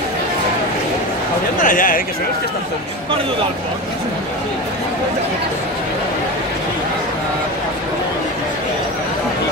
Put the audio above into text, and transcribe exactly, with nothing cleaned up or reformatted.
Hauríem d'anar allà, eh, que són els que estan fent. Perdut el foc.